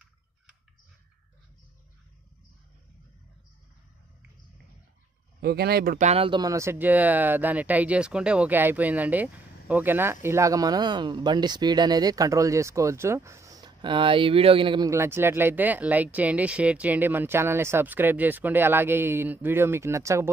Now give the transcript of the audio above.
ఓకేనా, ఇప్పుడు ప్యానల్తో మనం సెట్ దాన్ని టైట్ చేసుకుంటే ఓకే అయిపోయిందండి. ఓకేనా, ఇలాగ మనం బండి స్పీడ్ అనేది కంట్రోల్ చేసుకోవచ్చు. ఈ వీడియో కనుక మీకు నచ్చినట్లయితే లైక్ చేయండి, షేర్ చేయండి, మన ఛానల్ని సబ్స్క్రైబ్ చేసుకోండి. అలాగే ఈ వీడియో మీకు నచ్చకపోతే